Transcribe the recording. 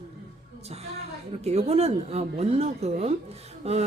자, 이렇게 요거는 원녹음.